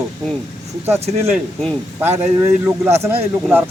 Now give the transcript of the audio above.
সুতা ছিঁড়িলে পায়ের এই লোকগুলো আছে না, এই লোকগুলো আর।